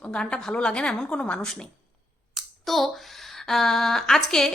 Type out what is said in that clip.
গানটা ভালো লাগে না এমন কোনো মানুষ নেই। তো আজকে